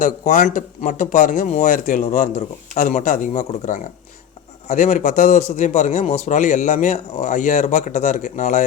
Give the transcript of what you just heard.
இந்த குவான்ட் மட்டும் பாருங்கள், 3700 ரூவா இருந்திருக்கும். அது மட்டும் அதிகமாக கொடுக்குறாங்க. அதே மாதிரி 10வது வருஷத்துலேயும் பாருங்கள், மோஸ்ட் ப்ராப்ளி எல்லாமே 5000 ரூபாய் கிட்ட தான் இருக்குது. 4000.